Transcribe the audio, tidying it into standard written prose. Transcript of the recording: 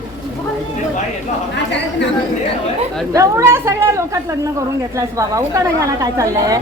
एवढ्या सगळ्या लोकात लग्न करून घेतलंयस बाबा, उकाडा घ्यायला काय चाललंय?